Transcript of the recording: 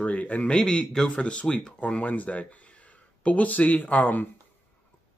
And maybe go for the sweep on Wednesday. But we'll see.